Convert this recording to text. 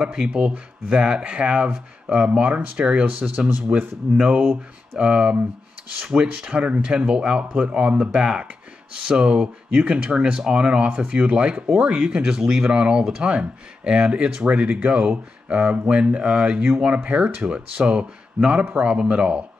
Of people that have modern stereo systems with no switched 110 volt output on the back. So you can turn this on and off if you would like, or you can just leave it on all the time and it's ready to go when you want to pair to it. So not a problem at all.